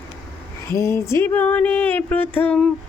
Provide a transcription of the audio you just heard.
হে জীবনের প্রথম।